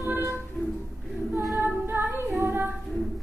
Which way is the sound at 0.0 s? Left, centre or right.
Right.